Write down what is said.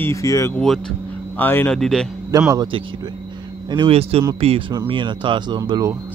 Thief your goat and you know did they, them a go take it away. Anyways, still my peeps, make me in a toss down below.